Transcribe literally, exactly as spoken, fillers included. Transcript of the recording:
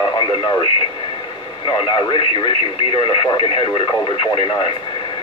Undernourished. No, not Richie. Richie beat her in the fucking head with a Cobra twenty-nine.